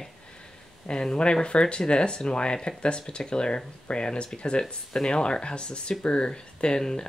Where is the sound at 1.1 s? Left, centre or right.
Left.